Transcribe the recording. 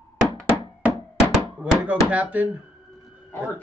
Way to go, Captain.